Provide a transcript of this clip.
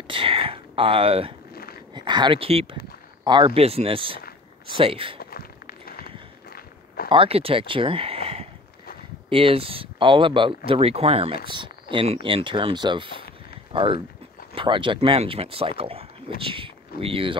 How to keep our business safe. Architecture is all about the requirements in terms of our project management cycle, which we use.